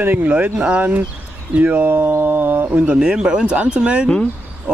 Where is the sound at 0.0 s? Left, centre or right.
Right.